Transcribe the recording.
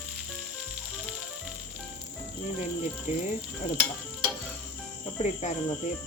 நீ வெந்துட்டு எடுப்போம். எப்படி பாருங்க.